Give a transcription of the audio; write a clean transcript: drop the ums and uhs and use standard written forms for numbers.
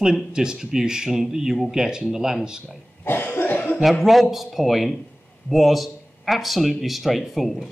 Flint distribution that you will get in the landscape. Now, Rob's point was absolutely straightforward.